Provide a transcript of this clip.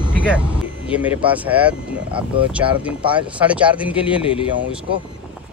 ठीक है। ये मेरे पास है अब 4 दिन, 5, 4.5 दिन के लिए ले लिया हूँ इसको।